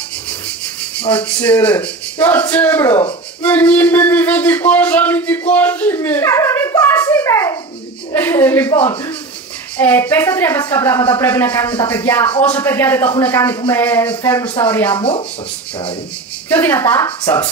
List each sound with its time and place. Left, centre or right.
1.1 s speech: centre
15.0 s speech: left
16.4 s speech: centre